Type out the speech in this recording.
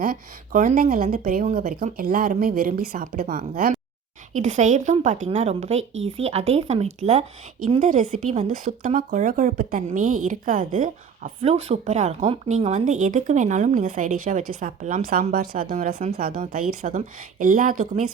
குழந்தைங்கள்லேருந்து பெரியவங்க வரைக்கும் எல்லாருமே விரும்பி சாப்பிடுவாங்க. இது செய்கிறதும் பார்த்திங்கன்னா ரொம்பவே ஈஸி. அதே சமயத்தில் இந்த ரெசிபி வந்து சுத்தமாக குழகுழப்பு தன்மையே இருக்காது. அவ்வளோ சூப்பராக இருக்கும். நீங்கள் வந்து எதுக்கு வேணாலும் நீங்கள் சைட் டிஷ்ஷாக வச்சு சாப்பிட்லாம். சாம்பார் சாதம், ரசம் சாதம், தயிர் சாதம் எல்லாத்துக்குமே.